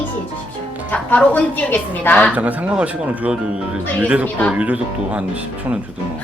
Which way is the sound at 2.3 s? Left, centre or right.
Right.